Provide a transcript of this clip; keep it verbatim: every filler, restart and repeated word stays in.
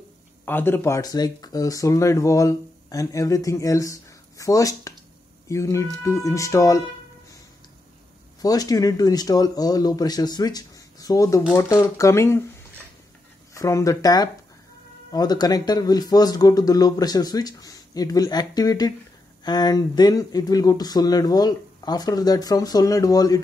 Other parts like uh, solenoid valve and everything else. First you need to install First you need to install a low pressure switch, so the water coming from the tap or the connector will first go to the low pressure switch. It will activate it and then it will go to solenoid valve. After that, from solenoid valve it